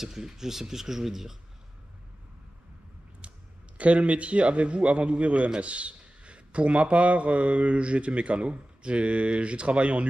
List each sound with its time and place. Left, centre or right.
0.0 s speech: centre
3.7 s a man's voice: right